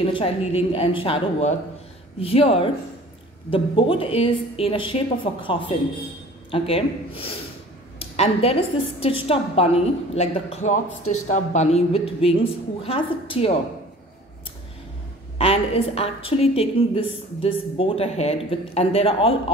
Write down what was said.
Inner child healing and shadow work. Here, the boat is in a shape of a coffin, okay? And there is this stitched up bunny, like the cloth stitched up bunny with wings, who has a tear and is actually taking this boat ahead with, and there are all